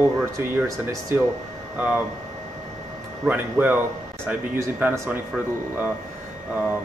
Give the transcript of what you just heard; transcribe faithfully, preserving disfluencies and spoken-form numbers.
Over two years and it's still uh, running well. I've been using Panasonic for the uh, uh,